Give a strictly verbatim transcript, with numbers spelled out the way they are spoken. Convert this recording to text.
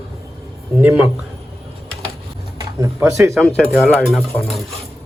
નિમક, અને પછી ચમચેથી હલાવી નાખવાનું.